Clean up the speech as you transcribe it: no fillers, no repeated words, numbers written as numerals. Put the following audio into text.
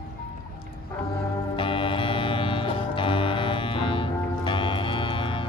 (no speech)